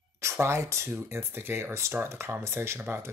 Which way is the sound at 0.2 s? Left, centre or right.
Right.